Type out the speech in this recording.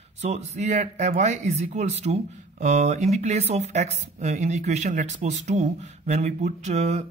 So see that y is equals to, in the place of x in the equation, let's suppose 2, when we put